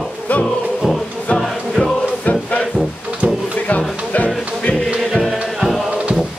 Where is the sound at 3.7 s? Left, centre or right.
Left.